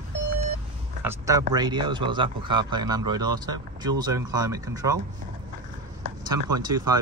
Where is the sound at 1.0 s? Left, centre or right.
Centre.